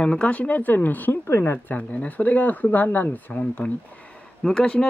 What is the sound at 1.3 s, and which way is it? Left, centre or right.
Speech, left.